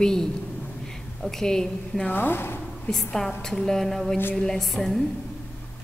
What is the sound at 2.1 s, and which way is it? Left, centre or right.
Speech, left.